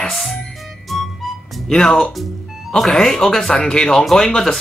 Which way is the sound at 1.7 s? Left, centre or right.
Centre.